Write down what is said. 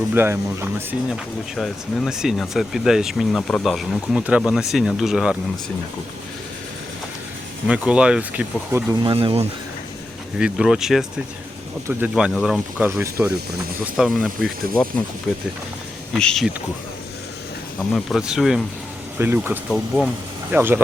Виробляємо вже насіння, виходить. Не насіння, це піде ячмінь на продажу. Ну, кому треба насіння, дуже гарне насіння купити. Миколаївський, походу, в мене вон відро чистить. От дядь Ваня, зараз вам покажу історію про нього. Заставив мене поїхати вапно купити і щітку. А ми працюємо, пилюка столбом. Я вже